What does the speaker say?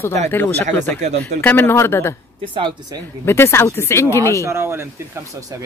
دانتيل وشكله زي كده دانتيل. كام النهارده ده؟ 99 جنيه. ب 99 جنيه. 10 ولا 275.